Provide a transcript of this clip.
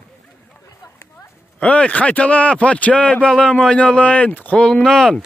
Ей, қайтала, патша, балам, айналайын, қолыңнан.